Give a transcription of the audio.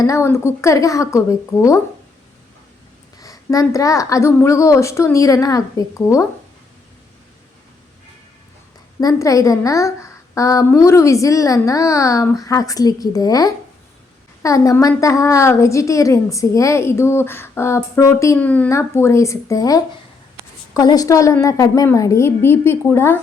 ಒಂದು ಕುಕ್ಕರ್ಗೆ ಹಾಕ್ಕೋಬೇಕು. ನಂತರ ಅದು ಮುಳುಗುವಷ್ಟು ನೀರನ್ನು ಹಾಕಬೇಕು. ನಂತರ ಇದನ್ನು 3 ವಿಸಿಲನ್ನು ಹಾಕಿಸ್ಲಿಕ್ಕಿದೆ. ನಮ್ಮಂತಹ ವೆಜಿಟೇರಿಯನ್ಸಿಗೆ ಇದು ಪ್ರೋಟೀನ್ನ ಪೂರೈಸುತ್ತೆ, ಕೊಲೆಸ್ಟ್ರಾಲನ್ನು ಕಡಿಮೆ ಮಾಡಿ BP ಕೂಡ.